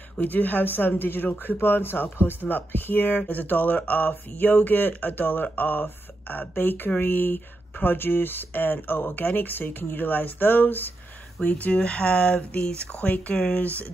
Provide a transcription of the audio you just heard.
We do have some digital coupons, so I'll post them up here. There's $1 off yogurt, $1 off bakery, produce, and organic, so you can utilize those. We do have these Quakers.